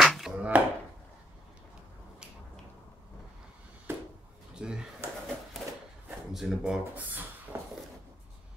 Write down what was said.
Alright. See, comes in the box.